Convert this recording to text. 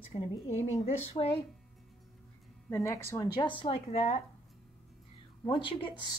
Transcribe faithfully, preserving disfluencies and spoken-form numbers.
It's gonna be aiming this way. The next one just like that. Once you get